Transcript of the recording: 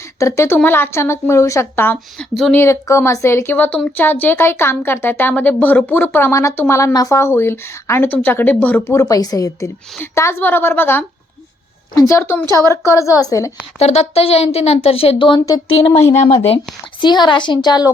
तर ते तुम्हाला अचानक मिळू शकता. जुनी रक्कम असेल किंवा तुमच्या जे काही काम करताय त्यामध्ये भरपूर प्रमाणात तुम्हाला नफा होईल आणि तुमच्याकडे भरपूर पैसे येतील. त्याचबरोबर बघा, जर तुमच्यावर कर्ज असेल तर दत्त जयंतीनंतरचे 2 ते 3 महिन्यामध्ये सिंह राशींच्या.